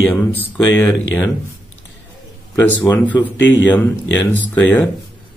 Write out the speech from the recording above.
M square n plus 150 m n square.